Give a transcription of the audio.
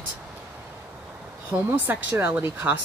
Homosexuality costs.